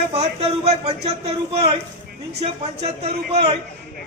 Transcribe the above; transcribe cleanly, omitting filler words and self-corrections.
72 रुपये, 75 रुपये, 375 रुपये.